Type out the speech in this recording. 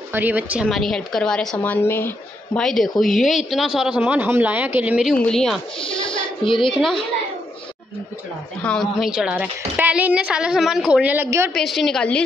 और ये बच्चे हमारी हेल्प करवा रहे हैं सामान में। भाई देखो ये इतना सारा सामान हम लाए अकेले, मेरी उंगलियां ये देखना। हाँ वहीं चढ़ा रहा है। पहले इनने सारा सामान खोलने लग गए और पेस्ट्री निकाल ली।